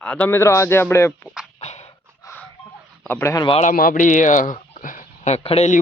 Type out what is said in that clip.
હા તો મિત્રો, આજે આપણે હે વાડામાં આપણી ખડેલી.